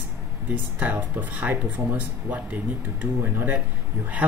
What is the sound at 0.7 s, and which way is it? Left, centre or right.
Speech, right.